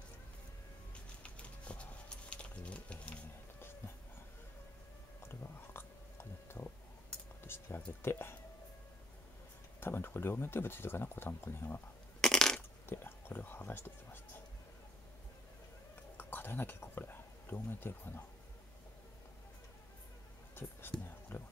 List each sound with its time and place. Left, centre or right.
1.2 s a sound: centre
5.2 s biting: left
7.4 s music: left
8.0 s speech: left
9.8 s speech: left
12.2 s a sound: centre
12.5 s speech: left
16.2 s speech: left
21.3 s speech: left